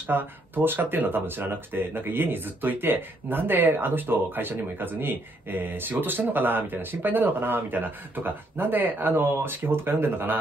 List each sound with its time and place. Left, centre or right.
0.0 s speech: right